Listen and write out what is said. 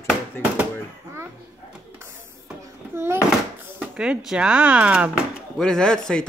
Trying to think of the word. Good job. What does that say?